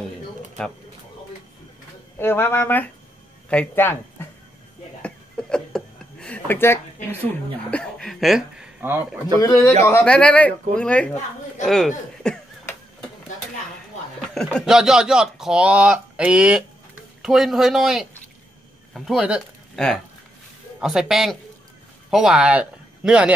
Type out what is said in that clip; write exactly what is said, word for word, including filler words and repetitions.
ครับ เออมามามาใครจ้างแจ็ค สุนอย่าง เฮ้ย อ๋อ มือเลยได้ก่อนครับ ได้ได้ได้มือเลย เออ ยอดยอดยอดขอไอ้ถ้วยถ้วยน้อยทำถ้วยด้วย เออ เอาใส่แป้ง เพราะว่าเนื้อเนี่ย